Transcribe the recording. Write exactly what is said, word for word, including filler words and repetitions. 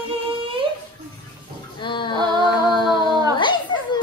Ah.